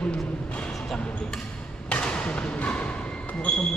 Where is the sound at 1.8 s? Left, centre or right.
Left.